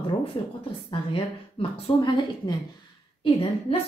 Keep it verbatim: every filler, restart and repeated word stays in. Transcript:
مضروب في القطر الصغير مقسوم على اثنان. إذا.